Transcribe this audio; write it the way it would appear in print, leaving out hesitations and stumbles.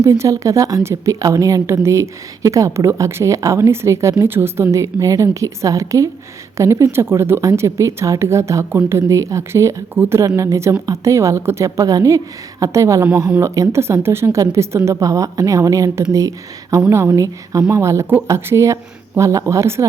కనిపించాలి కదా అని చెప్పి అవని అంటుంది. ఇక అప్పుడు అక్షయ అవని శ్రీకర్ని చూస్తుంది. మేడంకి సార్కి కనిపించకూడదు అని చెప్పి చాటుగా దాక్కుంటుంది. అక్షయ కూతురన్న నిజం అత్తయ్య వాళ్ళకు చెప్పగానే అత్తయ్య వాళ్ళ మొహంలో ఎంత సంతోషం కనిపిస్తుందో బావా అని అవని అంటుంది. అవును అవని, అమ్మ వాళ్లకు అక్షయ వాళ్ళ వారసురాలు.